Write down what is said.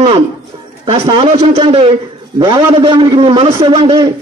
కాస్త ఆలోచించండి. దేవాది దేవునికి మీ మనస్సు ఇవ్వండి.